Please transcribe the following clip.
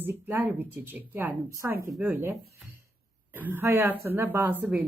Bitecek. Yani sanki böyle hayatında bazı